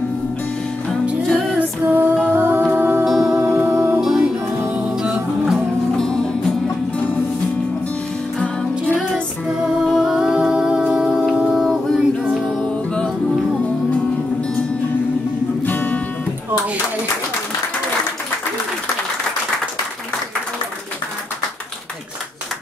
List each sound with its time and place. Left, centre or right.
1.6 s music: right
3.1 s music: centre
3.3 s music: right
3.7 s music: right
4.0 s music: centre
5.9 s music: centre
8.4 s music: centre
9.5 s music: centre
12.7 s music: centre
15.6 s music: left